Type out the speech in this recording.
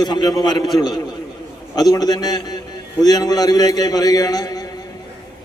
സംരംഭം ആരംഭിച്ചിട്ടുള്ളത്. അതുകൊണ്ട് തന്നെ പൊതുജനങ്ങളുടെ അറിവിലേക്കായി പറയുകയാണ്.